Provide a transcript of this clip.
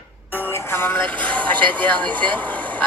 মিথ্যা মামলায় ফাঁসাই দেওয়া হয়েছে।